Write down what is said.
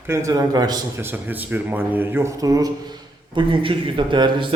Pəncərənin qarşısını kəsən heç bir maneə yoxdur. Bugünkü gündə dəyərli izləyicilər.